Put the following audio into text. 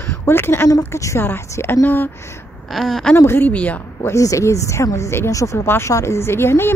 ولكن أنا ما لقيتش فيها راحتي. أنا مغربية وعزيز عليا الزحام وعزيز عليا نشوف البشر، عزيز عليا هنايا.